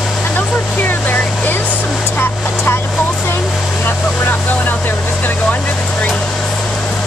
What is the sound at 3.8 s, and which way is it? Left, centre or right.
Vehicle, left.